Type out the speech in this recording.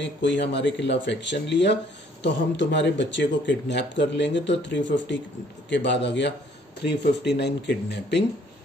कोई हमारे खिलाफ एक्शन लिया तो हम तुम्हारे बच्चे को किडनैप कर लेंगे। तो 350 के बाद आ गया 359 किडनैपिंग।